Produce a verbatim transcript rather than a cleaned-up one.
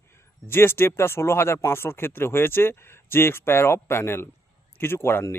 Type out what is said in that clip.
যে স্টেপটা ষোলো হাজার পাঁচশোর ক্ষেত্রে হয়েছে যে expire of panel, কিছু করার নেই।